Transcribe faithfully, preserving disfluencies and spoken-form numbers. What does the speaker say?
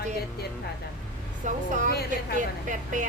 เจ็ดเจ็ดค่ะอาจารย์ สองสองเจ็ดเจ็ดแปดแปด.